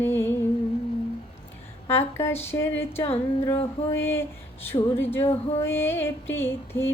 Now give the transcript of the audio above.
আকাশের চন্দ্র হয়ে সূর্য হয়ে পৃথিবী।